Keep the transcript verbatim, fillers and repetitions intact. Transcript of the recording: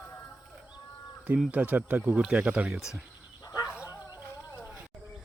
তিনটা চারটা কুকুরকে একা তাড়িয়েছে।